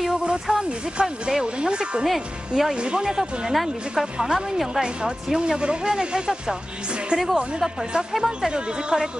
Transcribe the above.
유혹으로 처음 뮤지컬 무대에 오른 형식군은 이어 일본에서 공연한 뮤지컬 광화문 연가에서 지옥 역으로 호연을 펼쳤죠. 그리고 어느덧 벌써 세 번째로 뮤지컬에